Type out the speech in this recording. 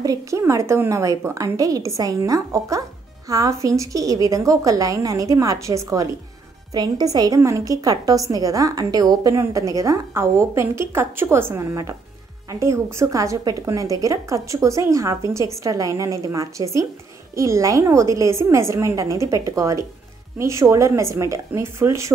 ఫ్యాబ్రిక్కి మడత ఉన్న వైపు అంటే ఇటు సైడ్న ఒక హాఫ్ ఇంచ్కి ఈ విధంగా ఒక లైన్ అనేది మార్చేసుకోవాలి. ఫ్రంట్ సైడ్ మనకి కట్ వస్తుంది కదా, అంటే ఓపెన్ ఉంటుంది కదా, ఆ ఓపెన్కి ఖర్చు కోసం అనమాట. అంటే హుక్స్ కాజా పెట్టుకునే దగ్గర ఖర్చు కోసం ఈ half inch extra line అనేది మార్చేసి ఈ లైన్ వదిలేసి మెజర్మెంట్ అనేది పెట్టుకోవాలి. మీ షోల్డర్ మెజర్మెంట్, మీ ఫుల్